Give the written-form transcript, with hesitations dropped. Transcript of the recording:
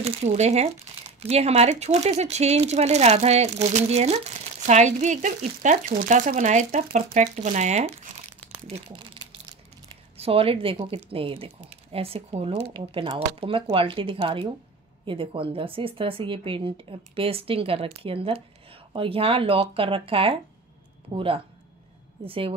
चूड़े हैं ये हमारे छोटे से 6 इंच वाले राधा गोविंद जी है ना, साइज भी एकदम इतना छोटा सा बनाया है, इतना परफेक्ट बनाया है। देखो सॉलिड, देखो कितने, ये देखो ऐसे खोलो और पहनाओ। आपको मैं क्वालिटी दिखा रही हूँ। ये देखो अंदर से इस तरह से ये पेस्टिंग कर रखी है अंदर, और यहाँ लॉक कर रखा है पूरा, जैसे वो।